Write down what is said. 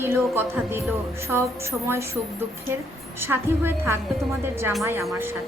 দিল কথা দিল, সব সময় সুখ দুঃখের সাথী হয়ে থাকবে তোমাদের জামাই আমার সাথে।